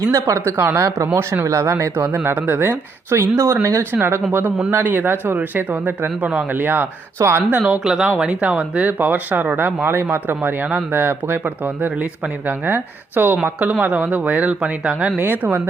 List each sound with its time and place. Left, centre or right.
0.1 s speech: right
0.5 s speech: right
0.8 s speech: right
2.1 s speech: right
4.3 s speech: right
7.2 s speech: right
7.5 s speech: right
7.9 s speech: centre
8.2 s speech: right
15.2 s speech: right